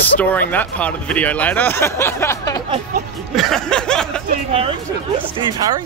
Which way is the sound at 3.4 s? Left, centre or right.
Centre.